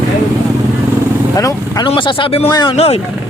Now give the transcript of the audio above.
Anong masasabi mo ngayon, Noy?